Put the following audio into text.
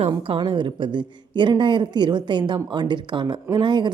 நாம் காணவிருப்பது 2025ஆம் ஆண்டிற்கான விநாயகர்.